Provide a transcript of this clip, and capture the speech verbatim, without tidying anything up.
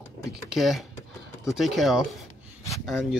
care to take care of, and you.